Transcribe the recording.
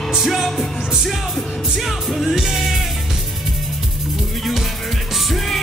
Jump, jump, jump, were you ever a dream?